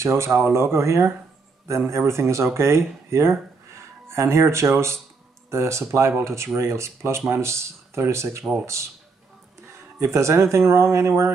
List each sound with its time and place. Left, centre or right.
0.0 s speech: right
9.9 s speech: right